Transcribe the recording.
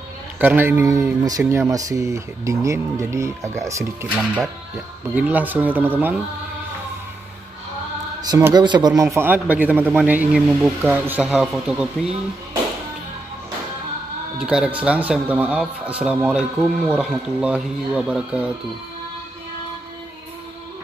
Karena ini mesinnya masih dingin, jadi agak sedikit lambat ya. Beginilah hasilnya teman-teman. Semoga bisa bermanfaat bagi teman-teman yang ingin membuka usaha fotokopi. Jika ada kesalahan saya minta maaf. Assalamualaikum warahmatullahi wabarakatuh.